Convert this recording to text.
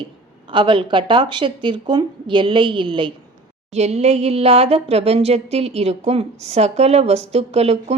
அவள் கடாக்ஷத்திற்கும் எல்லை இல்லை. எல்லையில்லாத பிரபஞ்சத்தில் இருக்கும் சகல வஸ்துக்களுக்கும்.